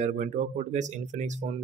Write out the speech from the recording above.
We are going to talk about guys Infinix phone.